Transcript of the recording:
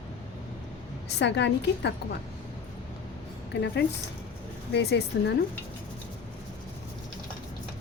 సగానికి తక్కువ. ఓకేనా ఫ్రెండ్స్, వేసేస్తున్నాను.